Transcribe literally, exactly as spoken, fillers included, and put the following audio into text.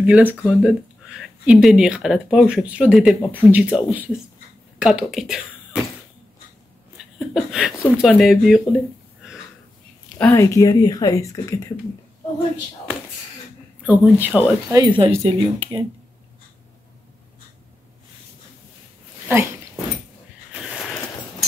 ადგილას ჰქონდა და იმდენი ეყარათ ბავშვებს, რომ დედებმა ფუნჯი წაუსვეს კატოკით. სულ მწვანეები იყვნენ. აა, იგი არის ეხა ეს გაკეთებული. ოღონდ ჩავად. ოღონდ ჩავად. აი ეს არის ზელიონკიანი. აი.